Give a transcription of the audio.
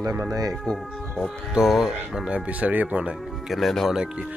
মানে একো শব্দ মানে বিচাৰিয়ে পোৱা নাই, কেনেধৰণে কি।